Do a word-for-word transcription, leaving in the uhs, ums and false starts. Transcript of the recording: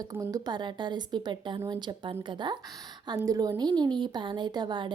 ముందు పరాటా రెసిపీ పెట్టాను అని చెప్పాను కదా, అందులోని నేను ఈ ప్యాన్ అయితే వాడాను.